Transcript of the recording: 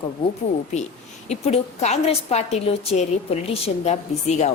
ఒక ఊపు ఊపి ఇప్పుడు కాంగ్రెస్ పార్టీలో చేరి పొలిటీషియన్గా బిజీగా.